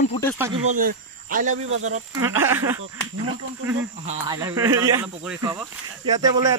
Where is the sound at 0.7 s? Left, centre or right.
Right.